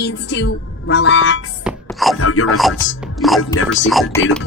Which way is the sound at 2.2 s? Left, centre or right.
Left.